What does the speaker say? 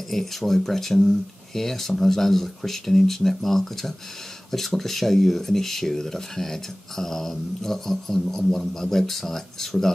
It's Roy Bretton here, sometimes known as a Christian Internet Marketer. I just want to show you an issue that I've had on one of my websites regarding